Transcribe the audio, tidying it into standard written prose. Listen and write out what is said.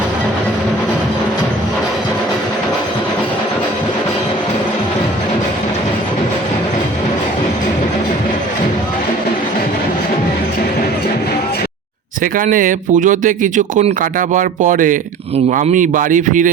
সেখানে পুজোতে কিছুক্ষণ কাটাবার পরে আমি বাড়ি ফিরে।